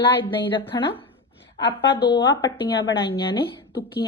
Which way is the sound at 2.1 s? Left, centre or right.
Centre.